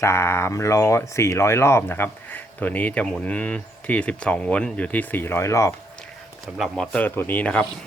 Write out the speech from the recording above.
300 400 รอบนะครับ ตัวนี้จะหมุนที่ 12 โวลต์อยู่ที่ 400 รอบ สำหรับมอเตอร์ตัวนี้นะครับ